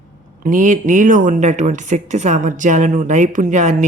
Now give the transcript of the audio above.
నీలో ఉన్నటువంటి శక్తి సామర్థ్యాలను, నైపుణ్యాన్ని.